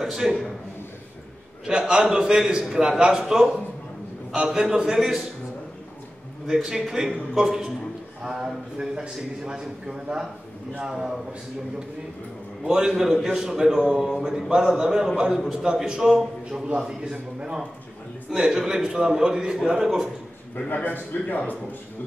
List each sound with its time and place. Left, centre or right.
0.0 s a man's voice: centre
1.7 s a man's voice: centre
6.4 s a man's voice: centre
12.6 s a man's voice: centre
20.5 s a man's voice: left